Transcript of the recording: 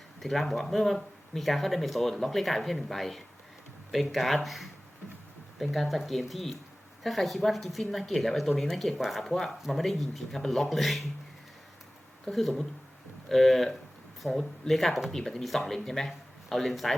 เทคล่างบอกว่าเมื่อมีการเข้า damage zone ล็อก rear guard เพียงหนึ่งใบ เป็นการตัดเกมที่ถ้าใครคิดว่ากิฟฟินน่าเกลียดแล้วไอ้ตัวนี้น่าเกลียดกว่าครับเพราะว่ามันไม่ได้ยิงทิ้งครับมันล็อกเลย ก็คือสมมุติ rear guard ปกติมันจะมีสองเลนใช่ไหมเอาเลนซ้าย